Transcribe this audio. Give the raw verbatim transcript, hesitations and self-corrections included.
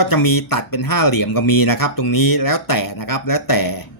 ก็จะมีตัดเป็นห้าเหลี่ยมก็มีนะครับ ตรงนี้แล้วแต่นะครับแล้วแต่